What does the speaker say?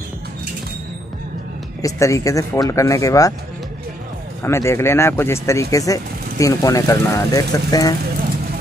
इस तरीके से फोल्ड करने के बाद हमें देख लेना है, कुछ इस तरीके से तीन कोने करना है, देख सकते हैं।